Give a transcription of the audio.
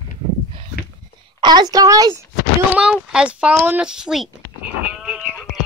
As guys, Dumo has fallen asleep.